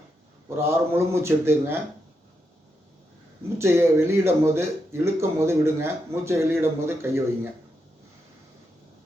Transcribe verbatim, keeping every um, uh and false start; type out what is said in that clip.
ஒரு ஆறு முழு மூச்சு எடுத்துக்கங்க. மூச்சை வெளியிடும் போது, இழுக்கும் போது விடுங்க. மூச்சை வெளியிடும் போது கையை வைங்க.